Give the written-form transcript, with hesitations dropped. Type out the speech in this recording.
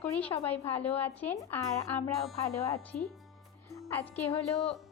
করি সবাই ভালো আছেন আর আমরাও ভালো আছি। আজকে হলো